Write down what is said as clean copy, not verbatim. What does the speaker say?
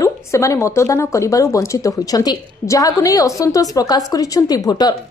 ସେମାନେ ମତଦାନ କରିବାରୁ ବଞ୍ଚିତ ହୋଇଛନ୍ତି, ଯାହାକୁ ନେଇ ଅସନ୍ତୋଷ ପ୍ରକାଶ କରିଛନ୍ତି ଭୋଟର।